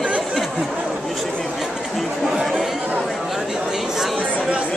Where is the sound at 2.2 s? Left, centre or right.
Centre.